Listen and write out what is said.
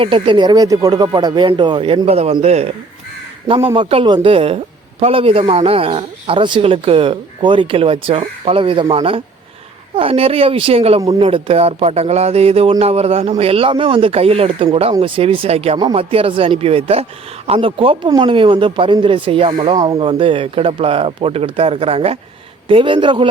திட்டத்தை நிறைவேற்றி கொடுக்கப்பட வேண்டும் என்பதை வந்து நம்ம மக்கள் வந்து பலவிதமான அரசுகளுக்கு கோரிக்கை வச்சோம். பலவிதமான நிறைய விஷயங்களை முன்னெடுத்து ஆர்ப்பாட்டங்கள் அது இது உண்ணாவிரதம் நம்ம எல்லாமே வந்து கையில் எடுத்தும் கூட அவங்க செவி சாய்க்காமல் மத்திய அரசு அனுப்பி வைத்த அந்த கோப்பு மனுவை வந்து பரிந்துரை செய்யாமலும் அவங்க வந்து கிடப்பில் போட்டுக்கிட்டு தான் இருக்கிறாங்க. தேவேந்திர குல.